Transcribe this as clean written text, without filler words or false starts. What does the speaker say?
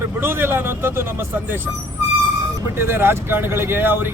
ಬಿಡುವುದಿಲ್ಲ ಅನ್ನುವಂಥದ್ದು ನಮ್ಮ ಸಂದೇಶ ಬಿಟ್ಟಿದೆ ರಾಜಕಾರಣಿಗಳಿಗೆ ಅವರಿಗೆ.